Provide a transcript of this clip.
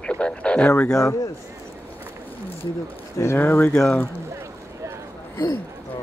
There we go. There it is. See the There we go.